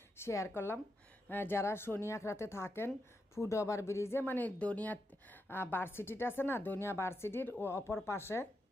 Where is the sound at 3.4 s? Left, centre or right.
Left.